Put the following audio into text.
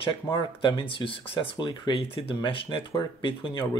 Check mark, that means you successfully created the mesh network between your